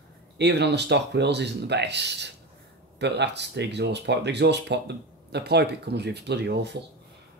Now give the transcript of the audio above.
Even on the stock wheels isn't the best, but that's the exhaust pipe. The exhaust pipe, the pipe it comes with is bloody awful.